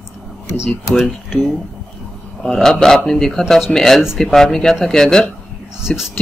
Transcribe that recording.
Is equal to, और अब आपने देखा था उसमें एल्स के पार्ट में क्या था कि अगर 60।